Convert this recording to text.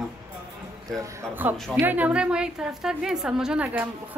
که خب بیاین امرای ما یک طرفتر بیاین. سلما جان اگر.